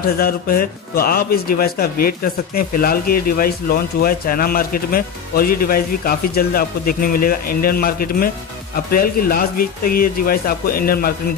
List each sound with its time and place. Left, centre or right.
0.0 s a man's voice: left